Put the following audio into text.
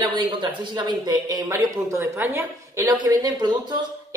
La podéis encontrar físicamente en varios puntos de España en los que venden productos.